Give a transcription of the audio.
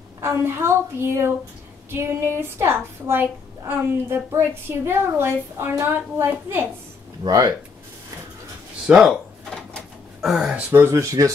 Help you do new stuff, like the bricks you build with are not like this. Right. So, I suppose we should get